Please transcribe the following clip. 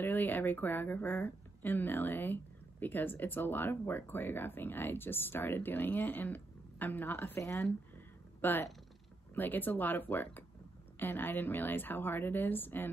Literally every choreographer in LA, because it's a lot of work choreographing. I just started doing it and I'm not a fan, but like it's a lot of work and I didn't realize how hard it is. And